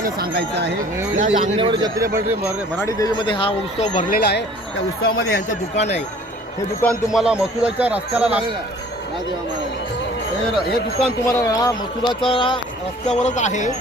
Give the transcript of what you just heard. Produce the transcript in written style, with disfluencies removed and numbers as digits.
सांगायचं आहे. या आंगणेवाडी जत्रे भराडी देवीमध्ये हा उत्सव भरलेला आहे. त्या उत्सवामध्ये यांचं दुकान आहे. हे दुकान तुम्हाला मथुराच्या रस्त्याला हे दुकान तुम्हाला मथुराच्या रस्त्यावरच आहे.